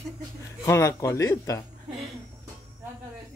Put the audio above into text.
Con la colita.